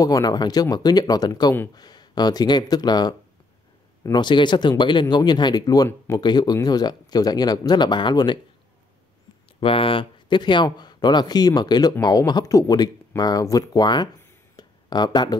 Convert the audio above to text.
Pokemon nào ở hàng trước mà cứ nhận đòn tấn công thì ngay lập tức là nó sẽ gây sát thương bẫy lên ngẫu nhiên hai địch luôn, một cái hiệu ứng theo dạng kiểu dạng như là cũng rất là bá luôn đấy. Và tiếp theo đó là khi mà cái lượng máu mà hấp thụ của địch mà vượt quá đạt được.